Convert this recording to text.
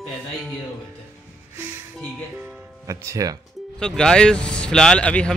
पैदा ही हीरो हुए थे, ठीक है। अच्छा। तो गाइस फिलहाल अभी हम।